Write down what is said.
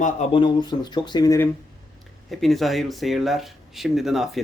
Abone olursanız çok sevinirim. Hepinize hayırlı seyirler. Şimdiden afiyet.